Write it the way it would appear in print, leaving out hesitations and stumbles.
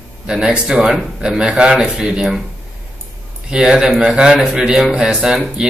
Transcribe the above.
The next one, the meganephridium. Here the meganephridium has an